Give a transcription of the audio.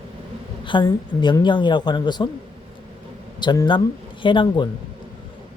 한 명량이라고 하는 것은 전남 해남군.